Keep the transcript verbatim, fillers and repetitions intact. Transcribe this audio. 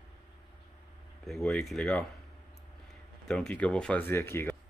Pegou aí, que legal? Então o que que eu vou fazer aqui?